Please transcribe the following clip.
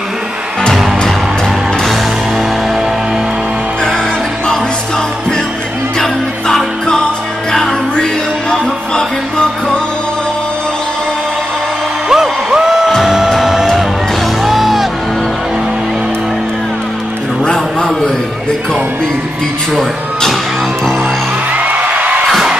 Early morning stone pimp, devil without a cause, got a real motherfucking McCoy. And around my way, they call me the Detroit Cowboy.